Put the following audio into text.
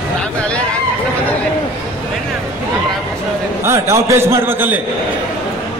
ಹಾ, ಡಾವ್ ಪೇಶ್ ಮಾಡ್ಬೇಕಲ್ಲಿ.